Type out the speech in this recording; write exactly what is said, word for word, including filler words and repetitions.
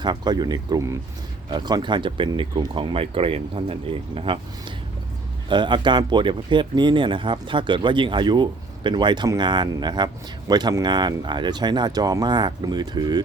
ครับก็อยู่ในกลุ่ม ค่อนข้างจะเป็นในกลุ่มของไมเกรนเท่านั้นเองนะครับ อาการปวดประเภทนี้เนี่ยนะครับถ้าเกิดว่ายิ่งอายุเป็นวัยทำงานนะครับวัยทำงานอาจจะใช้หน้าจอมากมือถือ